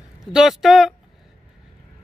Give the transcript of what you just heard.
दोस्तों।